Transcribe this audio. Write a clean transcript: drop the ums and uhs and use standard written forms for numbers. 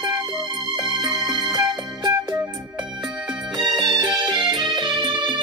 (no speech)